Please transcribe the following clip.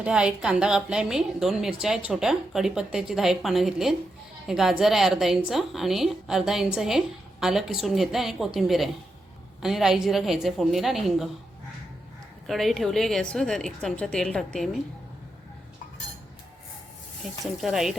हा एक कांदा कापला आहे मी, 2 मिरच्या आहेत छोट्या, कढीपत्त्याची 10 एक पानं घेतली आहेत. हे गाजर आहे अर्धा इंच आणि अर्धा इंच हे आलं किसून घेतलं आहे आणि कोथिंबीर आहे आणि राई जिरं घ्यायचं आहे फोडणीला आणि हिंग. कढई ठेवली आहे गॅसवर, तर 1 चमचा तेल टाकते मी, 1 चमचा राई.